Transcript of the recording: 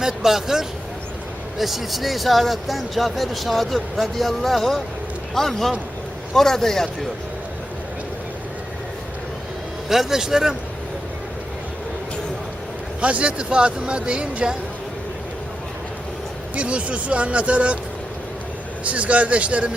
Bakır ve Silsile-i Saadet'ten Cafer-i Sadık radıyallahu anhum orada yatıyor. Kardeşlerim, Hazreti Fatıma deyince bir hususu anlatarak siz kardeşlerimiz